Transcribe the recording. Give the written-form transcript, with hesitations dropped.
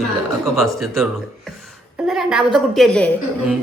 ഒക്കെ ഫസ്റ്റത്തെ ഉള്ളൂ. എന്നാ രണ്ടാമത്തെ കുട്ടിയല്ലേ?